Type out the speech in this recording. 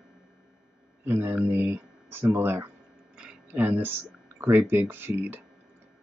And then the symbol there. And this great big feed.